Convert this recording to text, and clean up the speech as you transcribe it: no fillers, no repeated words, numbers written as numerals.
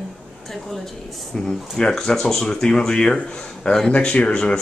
typologies. Mm-hmm. Yeah, because that's also the theme of the year. Next year is a